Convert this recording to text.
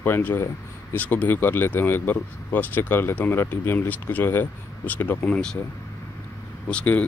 Point जो है इसको व्यू कर लेते हूँ, एक बार क्रॉस चेक कर लेता हूँ। मेरा TBM list जो है उसके डॉक्यूमेंट्स है, उसके।